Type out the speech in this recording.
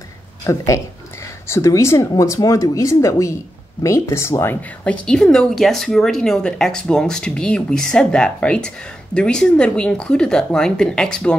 Of A. So the reason, once more, the reason that we made this line, like even though, yes, we already know that x belongs to B, we said that, right? The reason that we included that line, then x belongs